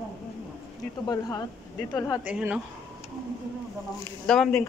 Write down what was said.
Dito ba lahat? Dito lahat eh, no? Dammam din.